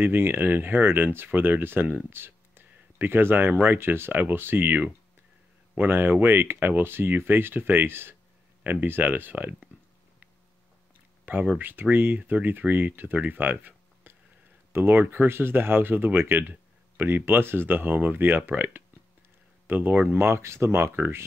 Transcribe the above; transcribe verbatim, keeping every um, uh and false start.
Leaving an inheritance for their descendants. Because I am righteous, I will see you. When I awake, I will see you face to face and be satisfied. Proverbs three thirty-three to thirty-five. The Lord curses the house of the wicked, but he blesses the home of the upright. The Lord mocks the mockers,